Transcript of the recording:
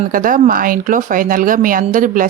కదా, మా ఇంట్లో ఫైనల్గా మీ అందరి.